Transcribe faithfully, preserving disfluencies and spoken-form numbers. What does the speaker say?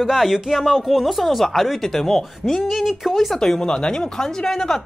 が雪山をこうのそのそ歩いてても、人間に脅威さというものは何も感じられなかった。